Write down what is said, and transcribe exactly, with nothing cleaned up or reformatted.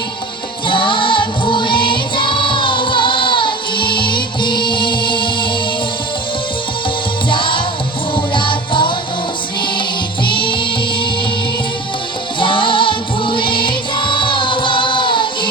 যাক ভুলে যাওয়া গীতি, যাক পুরাতন স্মৃতি, যাক ভুলে যাওয়া।